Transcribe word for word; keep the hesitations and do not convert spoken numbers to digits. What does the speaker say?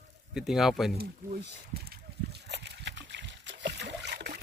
Kepiting apa ini?